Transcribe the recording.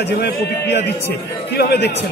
যেভাবে প্রতিক্রিয়া দিচ্ছে, কিভাবে দেখছেন?